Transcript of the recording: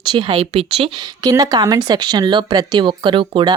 Hype ఇచ్చి కింద comment సెక్షన్లో ప్రతి ఒక్కరూ కూడా.